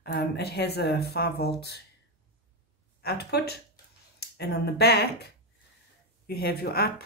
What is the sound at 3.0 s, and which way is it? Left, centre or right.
Speech, left.